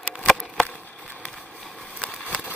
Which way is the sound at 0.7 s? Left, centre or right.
Left.